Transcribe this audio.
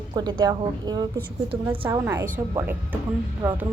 করে দেওয়া হোক, এরকম কিছু কি তোমরা চাও না, এসব বলে। তখন রতন।